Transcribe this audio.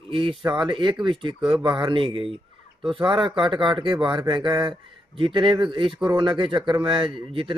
इस साल एक भी स्टिक बाहर नहीं गई, तो सारा काट काट के बाहर फेंका है। जितने भी इस कोरोना के चक्कर में जितने।